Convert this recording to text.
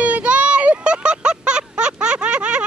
¡Gol!